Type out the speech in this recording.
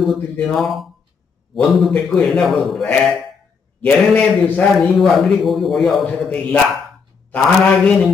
ಗೊತ್ತಿಲ್ದೇನೋ ಒಂದು ಪೆಗ್ಗು ಎಣ್ಣೆ ಹೊಡೆದ್ಬಿಟ್ರೆ ಎರಡನೇ ದಿವಸ ನೀವು ಅಂಗಡಿಗೆ ಹೋಗಿ ಹೊಡೆಯೋ ಅವಶ್ಯಕತೆ ಇಲ್ಲ, ತಾನಾಗೇ ನಿಮ್ಮ.